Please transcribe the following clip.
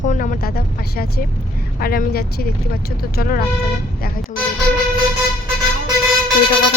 এখন আমার দাদা পাশে আছে আর আমি যাচ্ছি, দেখতে পাচ্ছ। তো চলো রাস্তাটা দেখাই তোমাদের। তো এটা কথা।